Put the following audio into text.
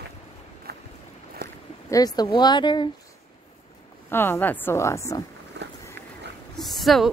There's the water. Oh, that's so awesome. So